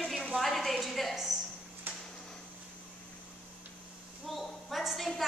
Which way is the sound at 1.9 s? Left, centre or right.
Right.